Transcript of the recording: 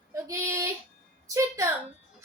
여기 7등.